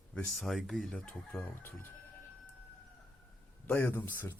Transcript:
Ve saygıyla toprağa oturdum. Dayadım sırtımı.